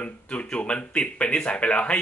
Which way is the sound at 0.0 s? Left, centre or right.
Left.